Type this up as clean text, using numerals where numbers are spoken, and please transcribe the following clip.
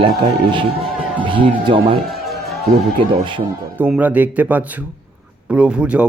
এলাকায় এসে ভিড় জমায়, প্রভুকে দর্শন করে। তোমরা দেখতে পাচ্ছ প্রভু।